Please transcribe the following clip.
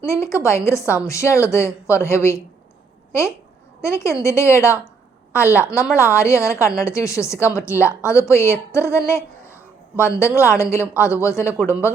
നിനക്ക് ഭയങ്കര സംശയമുള്ളത് ഫർഹബി. നിനക്ക് എന്തിന്റെ കേടാ? അല്ല, നമ്മൾ ആരെയും അങ്ങനെ കണ്ണടച്ച് വിശ്വസിക്കാൻ പറ്റില്ല. അതിപ്പോൾ എത്ര തന്നെ ബന്ധങ്ങളാണെങ്കിലും അതുപോലെ തന്നെ കുടുംബ.